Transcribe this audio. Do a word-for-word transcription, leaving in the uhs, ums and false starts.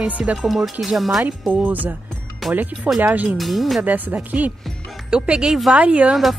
Conhecida como orquídea mariposa. Olha que folhagem linda dessa daqui. Eu peguei variando a